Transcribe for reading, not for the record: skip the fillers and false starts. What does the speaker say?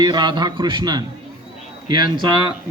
राधाकृष्णन यांचा.